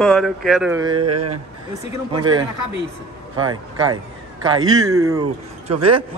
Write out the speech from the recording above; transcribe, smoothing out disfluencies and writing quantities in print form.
Eu quero ver. Eu sei que não pode pegar na cabeça. Vai, cai. Caiu. Deixa eu ver.